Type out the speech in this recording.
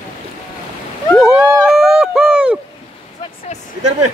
Success. इधर भी।